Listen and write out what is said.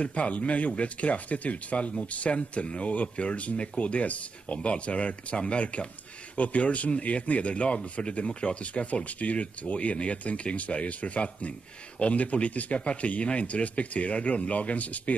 Palme gjorde ett kraftigt utfall mot Centern och uppgörelsen med KDS om valsamverkan. Uppgörelsen är ett nederlag för det demokratiska folkstyret och enigheten kring Sveriges författning. Om de politiska partierna inte respekterar grundlagens spel.